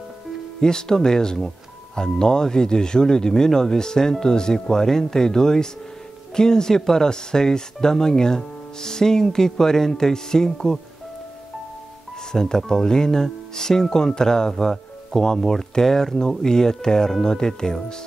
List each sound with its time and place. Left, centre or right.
0.6 s speech: left
12.3 s speech: left